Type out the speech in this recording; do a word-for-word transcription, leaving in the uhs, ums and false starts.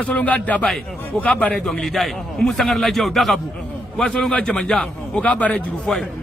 Wasolon ka daba ye, o ka baara ye dɔnkilida ye. Umu Sangare lajɛ, o da ka bon. Wasolon ka jamanjan, o ka baara ye jurufɔ ye.